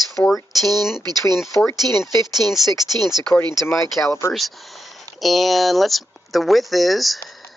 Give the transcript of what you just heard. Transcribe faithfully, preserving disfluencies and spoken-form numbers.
fourteen, between fourteen and fifteen sixteenths according to my calipers. And let's, the width is